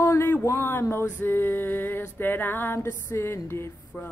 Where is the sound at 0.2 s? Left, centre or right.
Left.